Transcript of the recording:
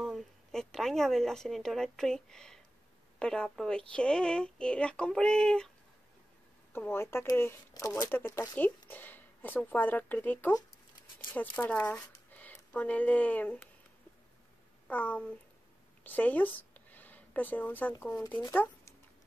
Extraña verlas en el Dollar Tree, pero aproveché y las compré. Como esto que está aquí. Es un cuadro acrílico. Es para ponerle sellos que se usan con tinta.